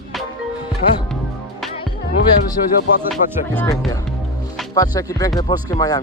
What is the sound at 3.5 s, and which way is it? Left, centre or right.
Speech, centre.